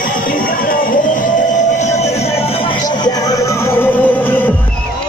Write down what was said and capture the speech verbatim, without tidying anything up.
You gotta hold.